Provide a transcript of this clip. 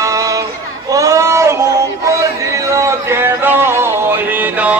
ও উপজিল কেন।